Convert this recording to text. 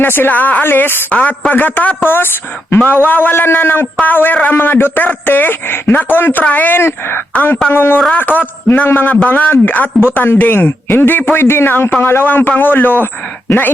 Na sila aalis at pagkatapos mawawalan na ng power ang mga Duterte na kontrahin ang pangungurakot ng mga bangag at butanding. Hindi pwede na ang pangalawang pangulo na.